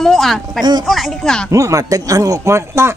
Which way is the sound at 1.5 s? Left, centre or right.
Right.